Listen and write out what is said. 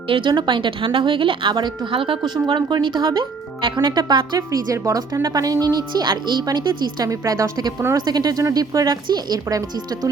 এর জন্য পানিটা ঠান্ডা হয়ে গেলে আবার একটু হালকা কুসুম গরম করে নিতে হবে। এখন একটা পাত্রে ফ্রিজের বরফ ঠান্ডা পানি নিয়ে নিচ্ছি, আর এই পানিতে চিজটা আমি প্রায় 10 থেকে 15 সেকেন্ডের জন্য ডিপ করে রাখছি। এরপরে আমি চিজটা তুলে